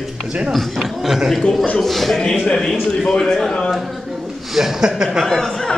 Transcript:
Hvad siger du? Det er god portion. Er det den eneste alenetid, I får i dag, eller? Ja.